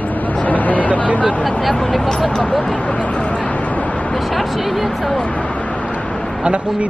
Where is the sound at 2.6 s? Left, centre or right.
Left.